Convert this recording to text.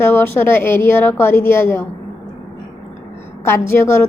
ବର୍ଷର ଏରିଅର କରିଦିଆଯାଉ। କାର୍ଯ୍ୟ।